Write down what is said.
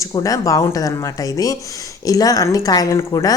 కూడా బాగుంటుంది అనమాట ఇది. ఇలా అన్ని కాయలను కూడా.